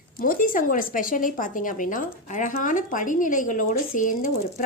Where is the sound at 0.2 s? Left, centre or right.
Left.